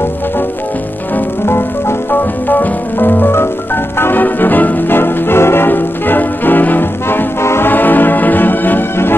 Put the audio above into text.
(no speech)